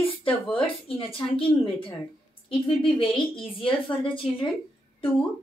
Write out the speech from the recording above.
The words in a chunking method. It will be very easier for the children to